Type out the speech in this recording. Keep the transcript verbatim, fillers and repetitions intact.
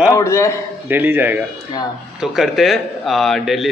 उठ जाए। दिल्ली जाएगा। हाँ। तो करते हैं दिल्ली।